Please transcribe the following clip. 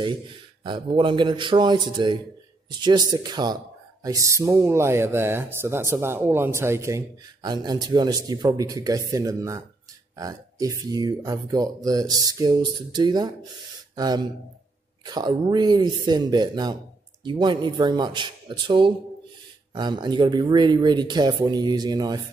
But what I'm going to try to do is just to cut a small layer there. So that's about all I'm taking. And to be honest, you probably could go thinner than that if you have got the skills to do that. Cut a really thin bit. Now, you won't need very much at all. And you've got to be really, really careful when you're using a knife.